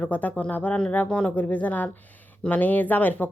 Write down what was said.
কথা কোন, আবার আপনারা মনে করবে যে আর মানে জামাইয়ের।